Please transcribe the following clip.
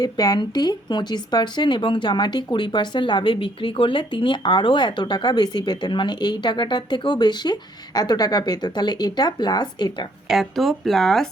প্যান্টটি 25% এবং জামাটি 20% লাভে বিক্রি করলে তিনি আরও এত টাকা বেশি পেতেন, মানে এই টাকাটার থেকেও বেশি এত টাকা পেত। তাহলে এটা প্লাস এটা, এত প্লাস।